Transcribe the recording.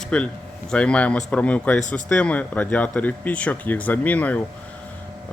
Займаємось промивкою системи, радіаторів пічок, їх заміною.